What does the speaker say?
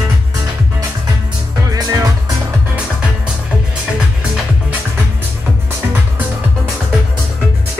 Muy bien, Leo.